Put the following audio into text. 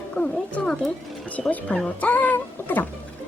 조금 일정하게 쥐고 싶어요. 짠! 예쁘죠?